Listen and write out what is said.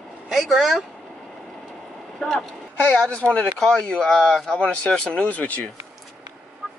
Hey, Graham. What's up? Hey, I just wanted to call you. I want to share some news with you.